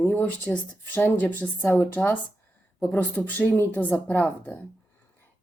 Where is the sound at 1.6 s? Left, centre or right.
Left.